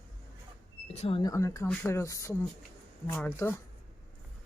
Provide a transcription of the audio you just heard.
Bir tane anakanterosum vardı.